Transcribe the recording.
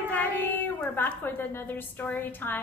Everybody, we're back with another story time.